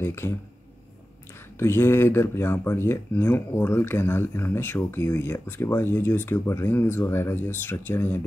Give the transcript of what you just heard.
देखें तो ये इधर यहाँ पर ये new oral canal इन्होंने शो की हुई है। उसके बाद ये जो इसके ऊपर रिंग्स वगैरह जो स्ट्रक्चर है।